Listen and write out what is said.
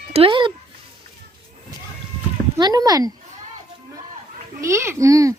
12. Ano man? Ni.